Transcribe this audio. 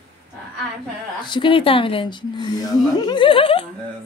شو كنت تعمل انجل؟ يلا.